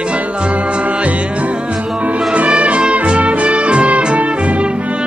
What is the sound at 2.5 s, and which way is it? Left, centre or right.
Music, right.